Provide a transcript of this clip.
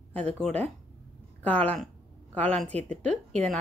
அது கூட காளான் சேர்த்துட்டு இதை